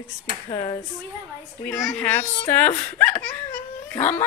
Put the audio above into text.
Because we don't have stuff. Come on.